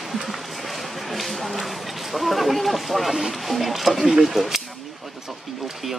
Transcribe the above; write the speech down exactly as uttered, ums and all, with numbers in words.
ទៅអូនស្លានេះអត់ពីវិញទៅឆ្នាំនេះឲ្យទៅសក់ពីអូខេ។